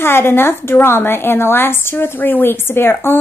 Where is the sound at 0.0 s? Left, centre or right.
Left.